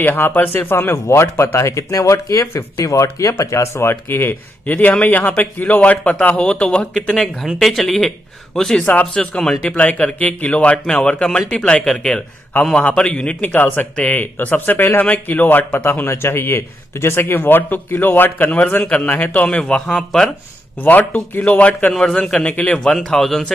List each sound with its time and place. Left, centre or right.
0.0 s a man's voice: left
0.9 s speech: left
1.2 s speech: left
3.9 s a man's voice: left
4.6 s a man's voice: left
7.5 s a man's voice: centre
8.8 s a man's voice: left
9.2 s a man's voice: centre
9.8 s a man's voice: left
13.5 s a man's voice: left
19.4 s a man's voice: centre
20.8 s a man's voice: left
23.0 s a man's voice: centre